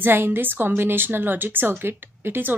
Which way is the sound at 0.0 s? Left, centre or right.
Right.